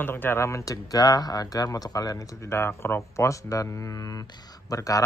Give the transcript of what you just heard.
Untuk cara mencegah agar motor kalian itu tidak keropos dan berkarat.